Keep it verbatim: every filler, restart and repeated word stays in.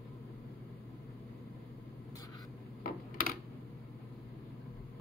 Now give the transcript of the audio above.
(no speech)